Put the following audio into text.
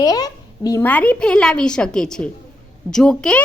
બીમારી ફેલાવી શકે છે. જોકે.